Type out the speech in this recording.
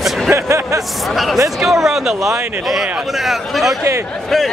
Let's go around the line and ask. I'm going to ask. Okay. Hey.